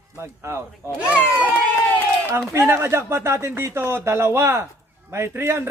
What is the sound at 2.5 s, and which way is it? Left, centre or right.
A man's voice, right.